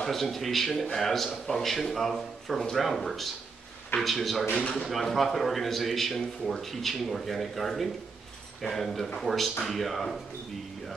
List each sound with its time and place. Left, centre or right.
0.0 s a man's voice: centre
4.6 s speech: left
4.8 s a man's voice: centre